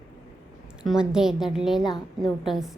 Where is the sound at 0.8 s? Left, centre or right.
Centre.